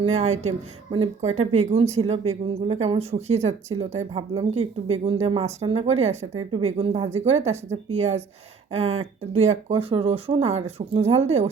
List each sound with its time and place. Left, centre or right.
0.0 s speech: right